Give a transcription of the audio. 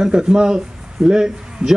כתמר.